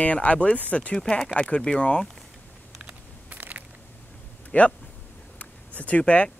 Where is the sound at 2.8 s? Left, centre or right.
Right.